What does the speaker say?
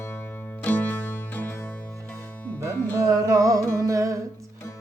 Ben meranet.